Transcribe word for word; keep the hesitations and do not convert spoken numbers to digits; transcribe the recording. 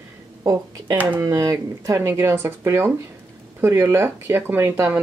Och en tärning grönsaksbuljong. Purjolök. Jag kommer inte använda.